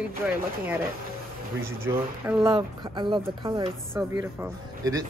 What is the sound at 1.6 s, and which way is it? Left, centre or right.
Speech, centre.